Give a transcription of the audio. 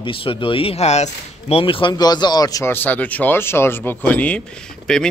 22 هست. ما می‌خوایم گاز R404 شارژ بکنیم. ببینید.